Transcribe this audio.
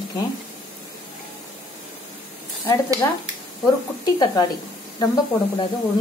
இருக்கேன். அடுத்ததாக ஒரு குட்டி தக்காளி, ரொம்ப போடக்கூடாது,